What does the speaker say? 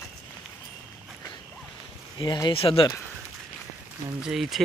हे आहे सदर, म्हणजे इथे.